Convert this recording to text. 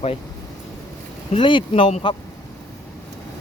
ไป รีดนมครับ